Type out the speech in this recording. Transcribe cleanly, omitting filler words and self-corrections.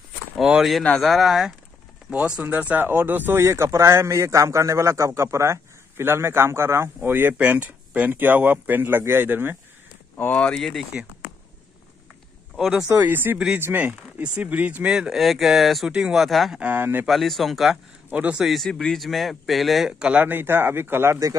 और ये नज़ारा है बहुत सुंदर सा। और दोस्तों ये कपड़ा है, मैं ये काम करने वाला कपड़ा है, फिलहाल मैं काम कर रहा हूँ। और ये पेंट किया हुआ, पेंट लग गया इधर में। और ये देखिए, और दोस्तों इसी ब्रिज में एक शूटिंग हुआ था नेपाली सॉन्ग का। और दोस्तों इसी ब्रिज में पहले कलर नहीं था, अभी कलर देकर।